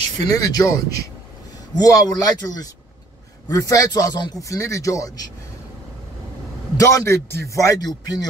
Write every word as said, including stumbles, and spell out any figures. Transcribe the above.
Finidi George, who I would like to refer to as Uncle Finidi George, don dey divide the opinion.